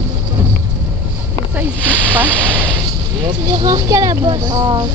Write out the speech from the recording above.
C'est ça ici, je crois. C'est des rares calabosse.